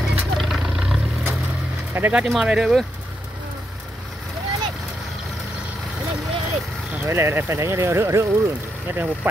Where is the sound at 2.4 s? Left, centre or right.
Centre.